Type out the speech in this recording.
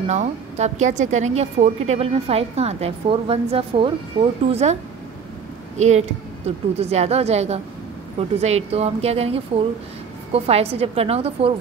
हो तो आप क्या चेक करेंगे, 4 के टेबल में 5 कहाँ आता है, 4 1 ज़ा 4, 4 2 ज़ा 8, तो 2 तो ज़्यादा हो जाएगा, 4 2 ज़ा 8। तो हम क्या करेंगे, 4 को 5 से जब करना हो तो 4।